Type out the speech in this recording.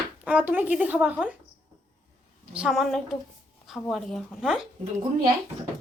আমার তুমি কি দিয়ে খাবো এখন? সামান্য একটু খাবো আর কি এখন। হ্যাঁ। গুড় নিয়ে আয়।